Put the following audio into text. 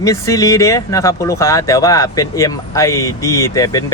มิดซีรีเดนะครับคุณลูกค้าแต่ว่าเป็น MID แต่เป็น